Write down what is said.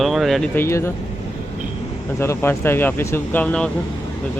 માટે રેડી થઈ ગયો છે અને ચલો, પાસ થાય એવી આપણી શુભકામનાઓ છે. તો.